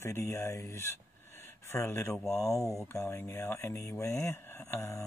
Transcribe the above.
Videos for a little while or going out anywhere.